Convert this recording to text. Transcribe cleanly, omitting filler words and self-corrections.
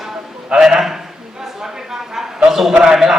อะไรนะ เราสู้ก็ได้ไหมล่ะ?